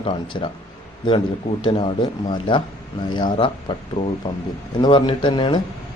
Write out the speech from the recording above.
കാണിച്ചു തരാം. ഇത് കണ്ടില്ലേ, കൂറ്റനാട് മല നയാറ പെട്രോൾ പമ്പിൽ എന്ന് പറഞ്ഞിട്ട് തന്നെയാണ്.